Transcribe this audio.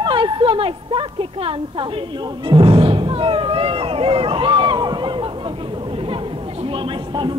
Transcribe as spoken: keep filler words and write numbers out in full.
Ma è Sua Maestà che canta! Signori! Sua Maestà non